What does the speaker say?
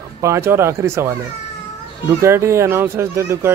पांच और आखिरी सवाल है, Ducati announces the Ducati.